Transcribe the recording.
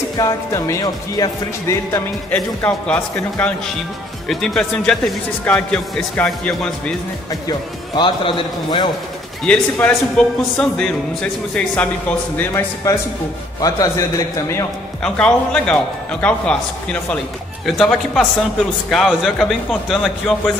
Esse carro aqui também, ó, que a frente dele também é de um carro clássico, é de um carro antigo. Eu tenho a impressão de já ter visto esse carro aqui algumas vezes, né? Aqui, ó, olha a lateral dele como é, ó. E ele se parece um pouco com o Sandero. Não sei se vocês sabem qual é o Sandero, mas se parece um pouco. Olha a traseira dele aqui também, ó. É um carro legal, é um carro clássico, que eu falei. Eu tava aqui passando pelos carros e eu acabei encontrando aqui uma coisa